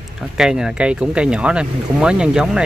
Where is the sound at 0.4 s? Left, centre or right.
Centre.